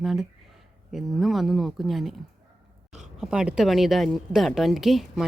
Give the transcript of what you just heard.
എന്നാണ്ട് എന്നും വന്ന് നോക്കും ഞാൻ. അപ്പോൾ അടുത്ത പണി ഇതാട്ടോ എനിക്ക്.